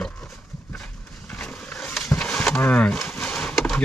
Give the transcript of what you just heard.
All right.